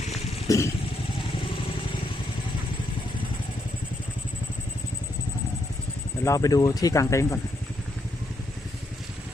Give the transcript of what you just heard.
เดี๋ยวเราไปดูที่กางเต็นท์ก่อน